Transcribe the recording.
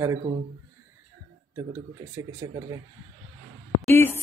देखो देखो देखो कैसे कैसे कर रहे हैं। प्लीज।